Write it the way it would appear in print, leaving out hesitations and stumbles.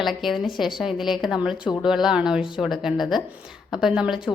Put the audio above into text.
ഇളക്കിയതിന് ശേഷം ഇതിലേക്ക് നമ്മൾ ചൂടുവെള്ളമാണ് ഒഴിച്ചു കൊടുക്കേണ്ടത്. അപ്പം നമ്മൾ